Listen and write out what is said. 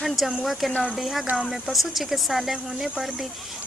जमुआ के नौडीहा गांव में पशु चिकित्सालय होने पर भी।